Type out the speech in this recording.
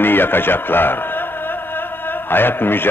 Yakacaklar. Hayat.